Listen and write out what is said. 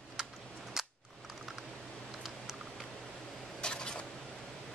(no speech)